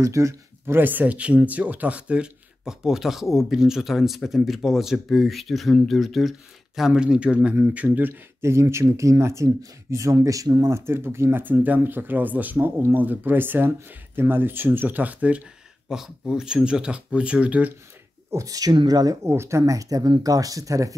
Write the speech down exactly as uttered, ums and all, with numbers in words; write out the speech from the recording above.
Bura isə ikinci otaqdır. Bax, bu otaq o birinci otağa nisbətən bir balaca böyükdür, hündürdür. Təmirini görmək mümkündür. Dediyim kimi qiymətin yüz on beş min manatdır. Bu qiymətində mütləq razılaşma olmalıdır. Bura isə deməli üçüncü otaqdır. Bax, bu üçüncü otaq bu cürdür. otuz iki nömrəli orta məktəbin qarşı tərəfi.